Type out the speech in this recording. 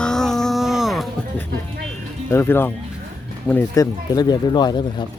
เออพี่น้อง มื้อนี้เต้นเป็นระเบียบเรียบร้อยได้ไหมครับ